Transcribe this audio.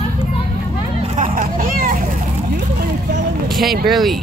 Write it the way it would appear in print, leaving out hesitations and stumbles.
Can't barely.